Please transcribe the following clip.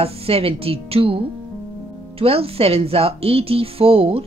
72, 12 sevens are 84.